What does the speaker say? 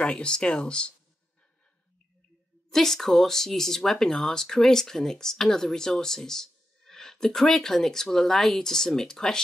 Your skills. This course uses webinars, careers clinics and other resources. The career clinics will allow you to submit questions.